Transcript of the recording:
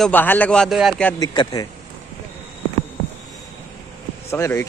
तो बाहर लगवा दो यार, क्या दिक्कत है, समझ रहे हो।